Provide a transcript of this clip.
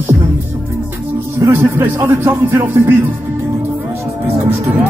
Ich will euch jetzt gleich alle jumpen sehen auf dem Beat.